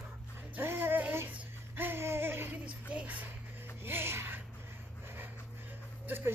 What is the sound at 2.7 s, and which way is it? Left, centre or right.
Speech, centre.